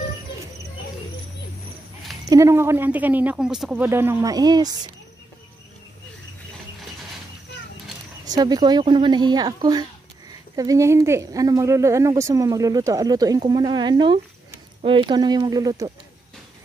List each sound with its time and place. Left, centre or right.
2.2 s speech: centre
8.3 s speech: centre